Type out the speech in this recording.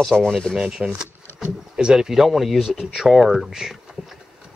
Else I wanted to mention is that if you don't want to use it to charge,